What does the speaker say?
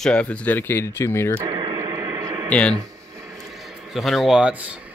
It's dedicated 2 meter. And so 100 watts.